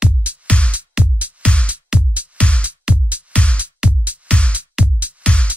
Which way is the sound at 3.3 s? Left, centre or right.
Left.